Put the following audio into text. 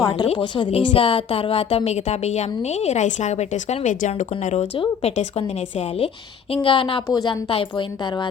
Water పోసి వదిలేసి ఇంకా తర్వాత మిగతా బియ్యంని రైస్ లాగా పెట్టేసుకొని వెజ్ వండుకున్న రోజు పెట్టేసుకొని తినేసేయాలి. ఇంకా నా పూజ అంతా అయిపోయిన తర్వాత.